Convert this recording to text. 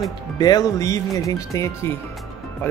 Que belo living a gente tem aqui.